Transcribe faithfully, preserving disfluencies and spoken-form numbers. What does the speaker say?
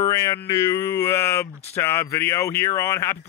Brand new uh, uh, video here on Happy.